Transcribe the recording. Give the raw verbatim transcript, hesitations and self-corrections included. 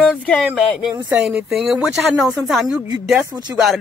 Came back, didn't say anything, and which I know sometimes you, you that's what you gotta